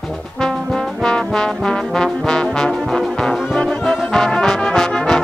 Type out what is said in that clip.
(no speech)